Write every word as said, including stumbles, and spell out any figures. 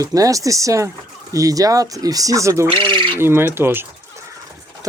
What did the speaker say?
Нестися, їдять, і всі задоволені, і ми теж.